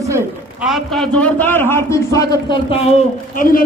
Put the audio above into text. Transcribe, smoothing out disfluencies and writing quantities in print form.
से आपका जोरदार हार्दिक स्वागत करता हूं। अभिनंदन।